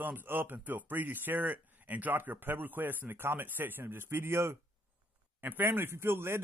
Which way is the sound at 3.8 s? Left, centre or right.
Right.